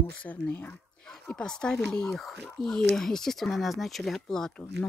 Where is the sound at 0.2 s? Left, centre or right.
Left.